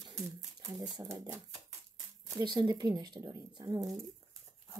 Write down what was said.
Haideți să vedem. Deci se îndeplinește dorința. Nu.